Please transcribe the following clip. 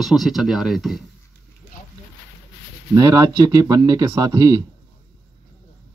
से चले आ रहे थे। नए राज्य के बनने के साथ ही।